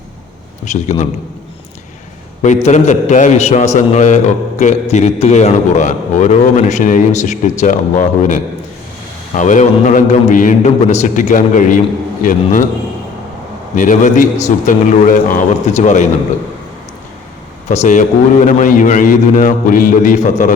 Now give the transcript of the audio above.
വിശ്വസിക്കുന്നുണ്ട്. അപ്പോൾ ഇത്തരം തെറ്റായ വിശ്വാസങ്ങളെ ഒക്കെ തിരുത്തുകയാണ് ഖുർആൻ. ഓരോ മനുഷ്യനെയും സൃഷ്ടിച്ച അള്ളാഹുവിന് അവരെ ഒന്നടങ്കം വീണ്ടും പുനഃസൃഷ്ടിക്കാൻ കഴിയും എന്ന് നിരവധി സൂക്തങ്ങളിലൂടെ ആവർത്തിച്ച് പറയുന്നുണ്ട്. ഫസയഖൂലൂന മൻ യുഈദുനാ ഖുലില്ലദീ ഫതറ.